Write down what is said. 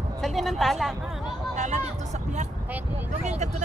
Sa din ang tala. Tala dito sa piyak. Kaya Tungin ka.